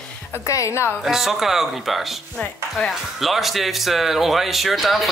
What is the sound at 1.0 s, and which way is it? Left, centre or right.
Speech, centre.